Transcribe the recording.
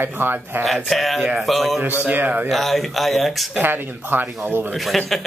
iPod pads. Pad, phone, like there's, whatever. Yeah. IX. Padding and potting all over the place.